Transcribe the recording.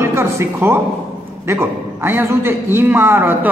કર શીખો. દેખો, અહીંયા શું છે? ઇમારત.